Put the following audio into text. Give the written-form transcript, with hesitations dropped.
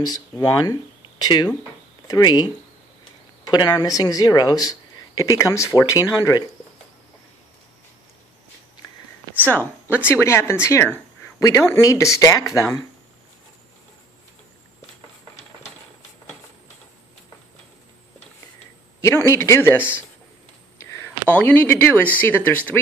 1, 2, 3, put in our missing zeros, it becomes 1400. So let's see what happens here. We don't need to stack them. You don't need to do this. All you need to do is see that there's three